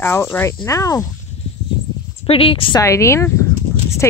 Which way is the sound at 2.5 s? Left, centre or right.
Left.